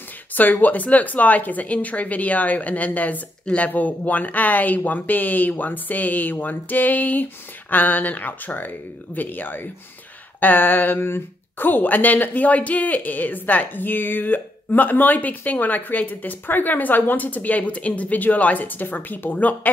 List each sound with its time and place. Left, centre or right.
0.3 s speech: left